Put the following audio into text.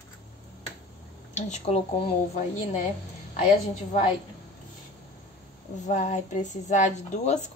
A gente colocou um ovo aí, né? Aí a gente vai precisar de 2